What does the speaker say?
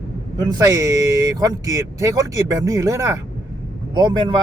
เพิ่นใส่คอนกรีตเทคอนกรีตแบบนี้เลยนะ บ่แม่นว่า